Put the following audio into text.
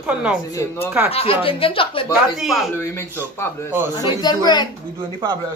Pronounce it. Cation. I'm drinking chocolate. But it's Pablo remix, so Pablo. Oh, so we doing the Pablo.